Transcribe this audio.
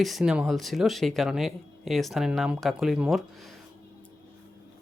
Cinema hall ছিল, সেই কারণে এই স্থানের নাম কাকলির মোড়।